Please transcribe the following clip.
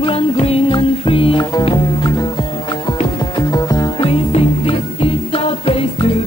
Green and free. We think this is the place to